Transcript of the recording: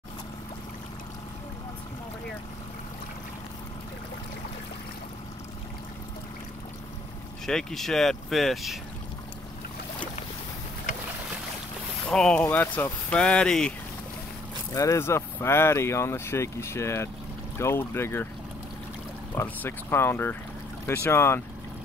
Come over here. Shaky shad fish. Oh, that's a fatty. That is a fatty on the shaky shad. Gold digger. About a 6-pounder. Fish on.